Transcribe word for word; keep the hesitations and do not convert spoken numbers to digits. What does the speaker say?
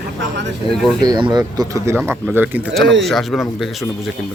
এই গরুটি আমরা তথ্য দিলাম, আপনারা যারা কিনতে চান অবশ্যই আসবেন এবং দেখে শুনে বুঝে কিনবেন।